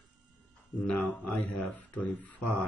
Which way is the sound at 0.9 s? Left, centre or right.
Centre.